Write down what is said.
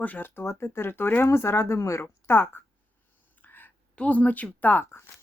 Пожертвувати територіями заради миру. Так. Туз мечів, так.